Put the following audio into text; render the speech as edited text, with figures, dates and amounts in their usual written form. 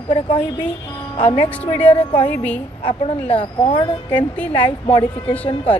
ଉପରେ କହିବି, ଆଉ ନେକ୍ସଟ ଭିଡ଼ିଓରେ କହିବି ଆପଣ କ'ଣ କେମିତି ଲାଇଫ୍ ମଡ଼ିଫିକେସନ୍ କରିବେ।